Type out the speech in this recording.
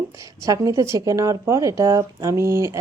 ছাঁকনিতে ছেঁকে নেওয়ার পর এটা আমি